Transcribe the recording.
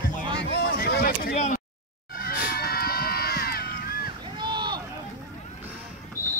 Second down.